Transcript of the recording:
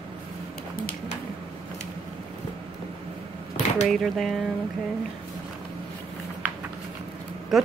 Okay. Greater than, okay. Go.